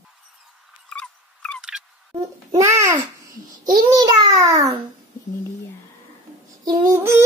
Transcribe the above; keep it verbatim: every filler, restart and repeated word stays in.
Nah, ini dong. Ini dia. Ini dia.